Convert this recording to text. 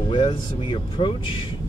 As we approach